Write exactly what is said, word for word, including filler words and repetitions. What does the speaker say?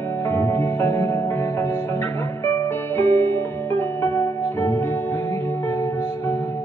Slowly fading out of sight. Slowly fading out of sight.